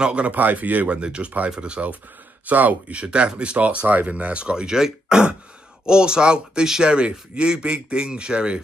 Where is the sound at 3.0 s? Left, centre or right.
Right.